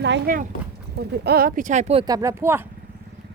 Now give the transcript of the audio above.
หลายแห้งคนพี่เออพี่ชายพูดกลับแล้วพวก